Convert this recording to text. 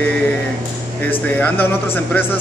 Anda en otras empresas.